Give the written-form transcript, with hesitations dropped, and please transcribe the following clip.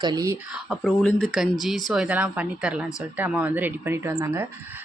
களி, அப்புறம் உளுந்து கஞ்சி, ஸோ இதெல்லாம் பண்ணி தரலான்னு சொல்லிட்டு அம்மா வந்து ரெடி பண்ணிட்டு வந்தாங்க.